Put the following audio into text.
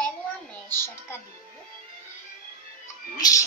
Pego uma mecha do cabelo.